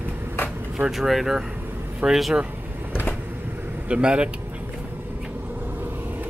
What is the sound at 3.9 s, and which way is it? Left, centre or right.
Speech, right.